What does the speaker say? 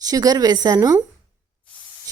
Sugar వేసాను.